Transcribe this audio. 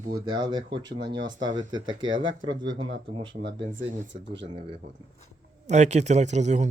Буде, але хочу на нього ставити такий електродвигуна, тому що на бензині це дуже невигодно. А який ти електродвигун?